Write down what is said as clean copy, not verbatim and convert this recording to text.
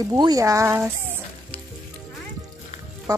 Sibuyas.